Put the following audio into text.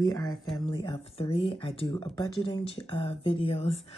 We are a family of three. I do a budgeting videos.